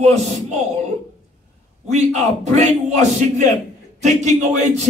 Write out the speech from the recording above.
Were small, we are brainwashing them, taking away